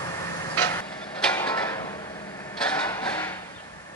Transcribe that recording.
(no speech)